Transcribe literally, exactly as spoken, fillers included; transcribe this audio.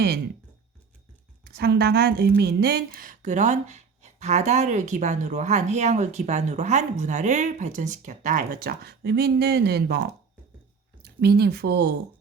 상당한 의미 있는 그런 바다를 기반으로 한, 해양을 기반으로 한 문화를 발전시켰다 이거죠. 의미 있는은 뭐 meaningful.